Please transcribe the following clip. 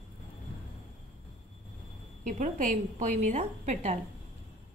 ఇప్పుడు పొయ్యి మీద పెట్టాలి.